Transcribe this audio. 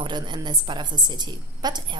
Modern in this part of the city, but